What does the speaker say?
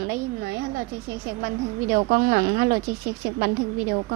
ได้ยินไหมฮัลโหลเช็คเช็คเช็คบันทึกวิดีโอกล้องหลังฮัลโหลเช็คเช็คเช็คบันทึกวิดีโอกล้อง